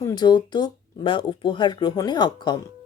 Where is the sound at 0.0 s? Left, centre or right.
Centre.